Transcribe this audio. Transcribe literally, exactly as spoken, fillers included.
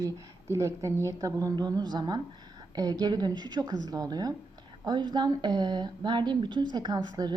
Bir dilekte, niyette bulunduğunuz zaman e, geri dönüşü çok hızlı oluyor. O yüzden e, verdiğim bütün sekansları